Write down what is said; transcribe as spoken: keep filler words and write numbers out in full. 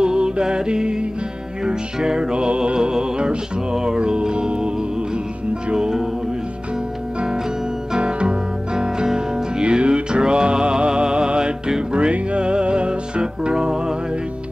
Daddy, you shared all our sorrows and joys. You tried to bring us upright.